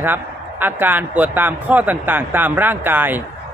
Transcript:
ครับ อาการปวดตามข้อต่างๆ ตามร่างกาย